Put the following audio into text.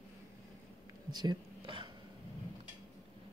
That's it.